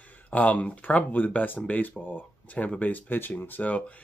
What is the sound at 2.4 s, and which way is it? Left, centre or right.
Speech, left.